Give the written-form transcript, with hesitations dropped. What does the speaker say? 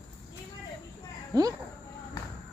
หืม